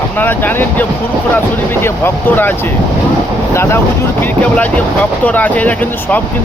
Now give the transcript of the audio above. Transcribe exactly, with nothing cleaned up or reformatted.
আপনারা জানেন যে ফুরফুরা শরীফে যে ভক্তরা আছে, দাদা হুজুর পীর কেবলা যে ভক্তরা আছে, এরা কিন্তু সব কিন্তু।